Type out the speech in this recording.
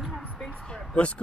Space for it. Let's go.